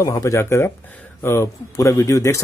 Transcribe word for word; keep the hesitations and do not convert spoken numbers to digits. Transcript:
वहां पर जाकर आप पूरा वीडियो देख सकते।